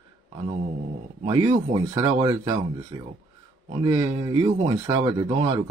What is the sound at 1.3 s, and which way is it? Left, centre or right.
Speech, centre.